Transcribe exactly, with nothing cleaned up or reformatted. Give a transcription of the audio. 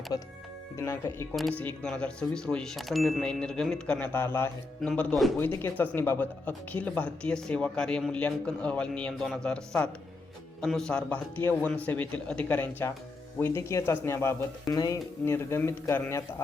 दिनांक एकोणीस एक दोन हजार सव्वीस रोजी शासन निर्णय निर्गमित करण्यात आला आहे. नंबर दोन, वैद्यकीय चाचणीबाबत अखिल भारतीय सेवा कार्य मूल्यांकन अहवाल नियम दोन हजार सात अनुसार भारतीय वन सेवेतील अधिकाऱ्यांच्या वैद्यकीय चाचण्याबाबत निर्णय निर्गमित करण्यात.